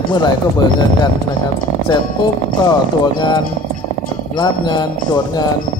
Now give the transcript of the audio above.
เมื่อไหร่ก็เบิกเงินกันนะครับ เสร็จปุ๊บก็ตรวจงาน รับงานตรวจงาน